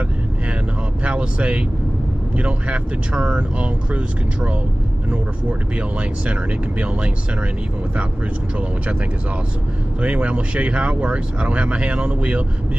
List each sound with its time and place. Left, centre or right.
1.0 s speech: right
10.0 s speech: right